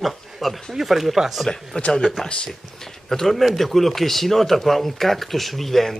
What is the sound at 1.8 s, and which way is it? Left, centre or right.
Speech, left.